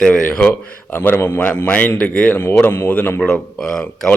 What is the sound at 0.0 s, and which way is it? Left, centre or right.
A man's voice, centre.